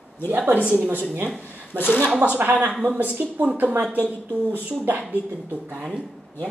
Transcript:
Jadi apa di sini maksudnya? Maksudnya Allah Subhanahu, meskipun kematian itu sudah ditentukan, ya.